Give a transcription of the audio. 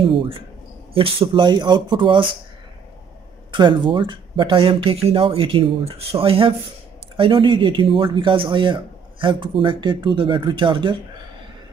Volt. Its supply output was 12 volt, but I am taking now 18 volt. So I don't need 18 volt because I have to connect it to the battery charger.